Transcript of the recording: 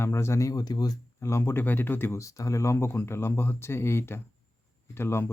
আমরা জানি অতিভুজ লম্ব ডিভাইডেড অতিভুজ। তাহলে লম্ব কোনটা? লম্ব হচ্ছে এইটা, এটা লম্ব।